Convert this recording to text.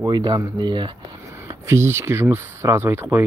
Ойдамын, иә. Физический жұмыс, сразу айтып қояйын.